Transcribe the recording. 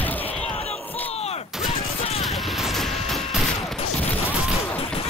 Bottom floor! Left side!